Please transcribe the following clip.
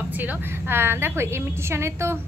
ছিল। দেখো ইমিটেশনে তো।